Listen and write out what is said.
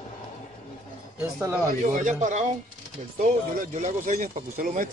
Esta es la Allá parado del todo, yo le hago señas para que usted lo meta.